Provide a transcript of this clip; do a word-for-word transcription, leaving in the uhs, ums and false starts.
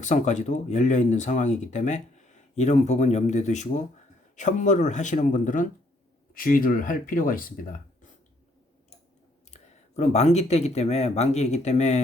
선까지도 열려 있는 상황이기 때문에 이런 부분 염두에 두시고 현물을 하시는 분들은 주의를 할 필요가 있습니다. 그럼 만기 때이기 때문에 만기이기 때문에.